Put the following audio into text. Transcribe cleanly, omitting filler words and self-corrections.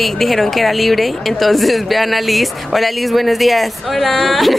Dijeron que era libre, entonces vean a Liz. Hola Liz, buenos días. Hola.